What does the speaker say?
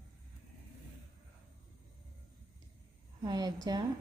हा याच्या.